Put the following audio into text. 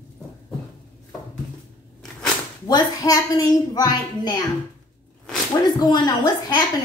What's happening right now? What is going on? What's happening?